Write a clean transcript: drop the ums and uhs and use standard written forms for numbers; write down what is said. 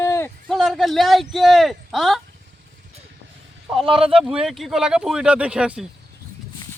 শালারকে লেয় কে? হ্যাঁ। শালারা যা ভুয়ে কি করলাকে ভুইটা দেখে আসি।